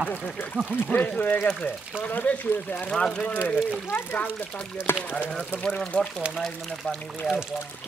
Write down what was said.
বেশি হয়ে গেছে, বেশি হয়েছে, আর মাছ বেশি হয়ে গেছে। আর এটা তো পরিমাণ গর্ত নাই, মানে পানি কম।